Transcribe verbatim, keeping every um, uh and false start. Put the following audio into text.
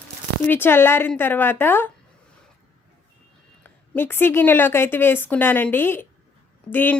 ఇవి చల్లారిన తర్వాత మిక్సీ గిన్నెలోకి అయితే వేసుకున్నానండి. దీని.